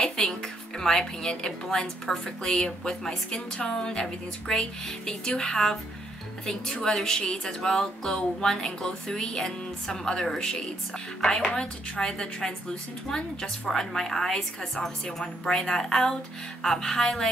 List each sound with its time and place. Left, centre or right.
0.0 s speech: centre